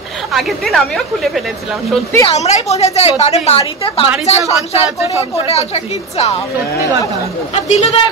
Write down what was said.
আগের দিন আমিও খুলে ফেলেছিলাম। সত্যি আমরাই বোঝা যায়, মানে বাড়িতে বাচ্চা সংসার করে করে আসা কি চাপ। সত্যি কথা। আর দিলে তো।